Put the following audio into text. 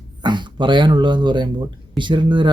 പറയാനുള്ളതെന്ന് പറയുമ്പോൾ ഈശ്വരൻ.